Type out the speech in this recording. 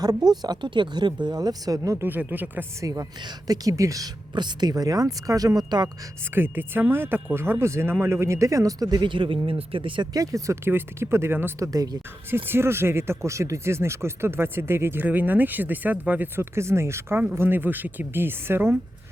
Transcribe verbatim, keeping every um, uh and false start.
Гарбуз, а тут як гриби, але все одно дуже-дуже красиво. Такий більш простий варіант, скажімо так, з китицями, також гарбузи намальовані, дев'яносто дев'ять гривень, мінус п'ятдесят п'ять відсотків, ось такі по дев'яносто дев'ять. Всі ці рожеві також ідуть зі знижкою сто двадцять дев'ять гривень, на них шістдесят два відсотки знижка, вони вишиті бісером.